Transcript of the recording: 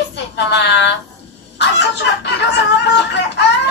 Veces nomás. Ay, sos una asquerosa, no lo puedo creer.